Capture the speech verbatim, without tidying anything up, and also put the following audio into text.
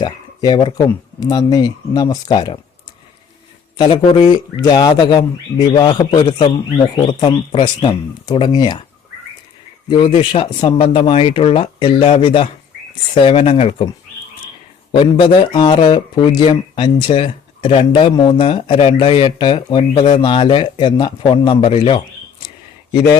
ഏവർക്കും നന്ദി, നമസ്കാരം. തലക്കുറി, ജാതകം, വിവാഹപ്പൊരുത്തം, മുഹൂർത്തം, പ്രശ്നം തുടങ്ങിയ ജ്യോതിഷ സംബന്ധമായിട്ടുള്ള എല്ലാവിധ സേവനങ്ങൾക്കും ഒൻപത് ആറ് പൂജ്യം അഞ്ച് രണ്ട് മൂന്ന് രണ്ട് എട്ട് ഒൻപത് നാല് എന്ന ഫോൺ നമ്പറിലോ ഇതേ.